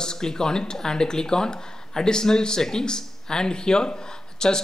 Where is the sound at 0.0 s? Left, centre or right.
Centre.